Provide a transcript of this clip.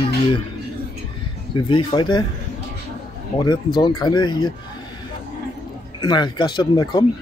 Hier den Weg weiter. Aber da hinten sollen keine hier Gaststätten mehr kommen.